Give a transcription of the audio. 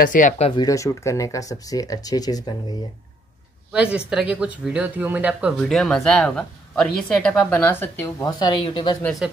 ऐसे आपका video shoot करने का सबसे अच्छी चीज़ बन गई है। गाइस इस तरह की कुछ वीडियो थी, उम्मीद है आपको वीडियो में मज़ा आया होगा। और ये सेटअप आप बना सकते हो। बहुत सारे यूट्यूबर्स मेरे से।